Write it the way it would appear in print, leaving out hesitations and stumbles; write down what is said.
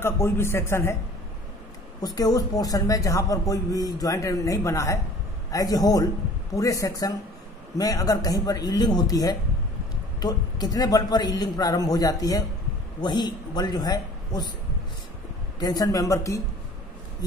का कोई भी सेक्शन है उसके उस पोर्शन में जहां पर कोई भी ज्वाइंट नहीं बना है, as a whole पूरे सेक्शन में अगर कहीं पर यील्डिंग होती है तो कितने बल पर यील्डिंग प्रारंभ हो जाती है, वही बल जो है उस टेंशन मेंबर की।